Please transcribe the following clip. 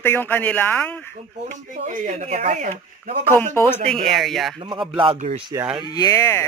Ito yung kanilang composting area. Composting area. Ng mga vloggers yan. Yes.